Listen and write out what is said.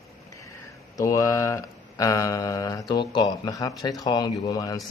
ตัวกรอบนะครับ ใช้ทองอยู่ประมาณ